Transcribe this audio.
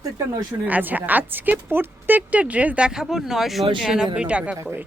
প্রত্যেকটা 999। আচ্ছা, আজকে প্রত্যেকটা ড্রেস দেখাবো 999 টাকা করে।